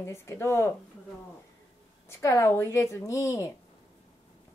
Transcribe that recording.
ですけど、力を入れずに。